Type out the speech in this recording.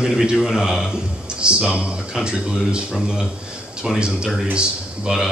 I'm going to be doing some country blues from the 20s and 30s, but.